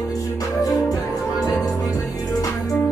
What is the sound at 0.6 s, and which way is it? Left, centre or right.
Music, left.